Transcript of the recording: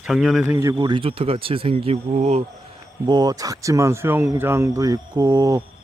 작년에 생기고 리조트 같이 생기고 뭐 작지만 수영장도 있고.